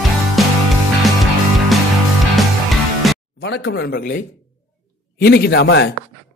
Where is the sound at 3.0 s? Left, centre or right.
Centre.